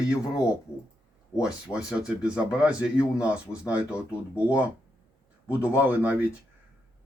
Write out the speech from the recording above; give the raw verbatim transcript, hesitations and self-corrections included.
Європу. Ось, ось це безобразие. І у нас, ви знаєте, отут було. Будували навіть.